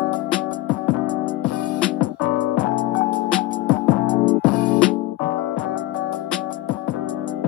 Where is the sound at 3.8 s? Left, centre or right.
Centre.